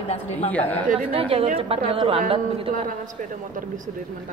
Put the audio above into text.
Dan Sudirman, Iya. Pak. Jadi Maksudnya jalur cepat, jalur lambat begitu, Pak? Pelarangan sepeda motor di Sudirman.